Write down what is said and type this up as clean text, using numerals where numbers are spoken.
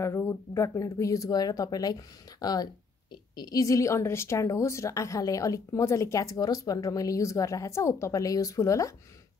डट पेनहरूको use गरेर तपाईँलाई easily understand होस् र आँखाले अलिक मजाले क्याच गरोस् भनेर मैले युज गरिरहेको छु। होप तपाईँलाई युजफुल होला।